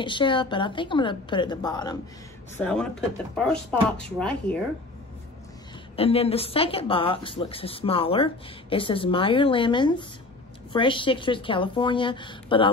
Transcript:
Shelf, but I think I'm gonna put it at the bottom. So I wanna put the first box right here. And then the second box looks smaller. It says Meyer Lemons, Fresh Citrus, California. But I